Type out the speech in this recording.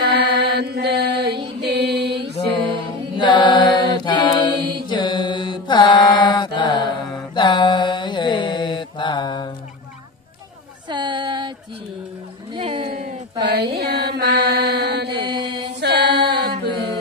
Nơi thầy chư pha ta đại ta. Sa chỉ nê phải ma nê sa.